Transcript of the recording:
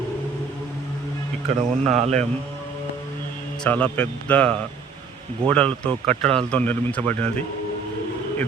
ఇక్కడ ఉన్న ఆలయం చాలా పెద్ద గోడలతో కట్టడాలతో నిర్మించబడినది.